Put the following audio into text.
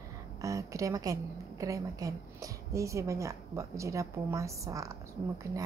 Kedai makan, gerai makan. Jadi saya banyak buat kerja dapur, masak, semua kena.